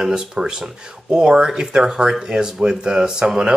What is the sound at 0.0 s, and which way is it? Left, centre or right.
Speech, centre.